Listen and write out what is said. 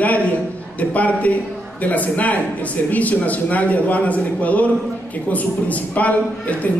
De parte de la SENAE, el Servicio Nacional de Aduanas del Ecuador, que con su principal, el